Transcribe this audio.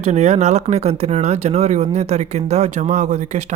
ಯೋಜನೆಯ ನಾಲ್ಕನೇ ಕಂತಿನ ಹಣ ಜನವರಿ 1ನೇ ತಾರೀಕಿಂದ ಜಮಾ ಆಗೋದಕ್ಕೆ.